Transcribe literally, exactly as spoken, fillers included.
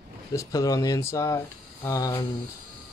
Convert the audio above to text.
This pillar on the inside and